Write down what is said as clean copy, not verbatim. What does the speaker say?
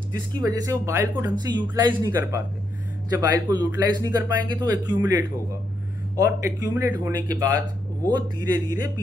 जिसकी वजह से वो बाइल को ढंग से यूटिलाइज नहीं कर पाते। जब बाइल को यूटिलाइज नहीं कर पाएंगे तो एक्यूमुलेट होगा, और एक्यूमुलेट होने के बाद वो धीरे धीरे।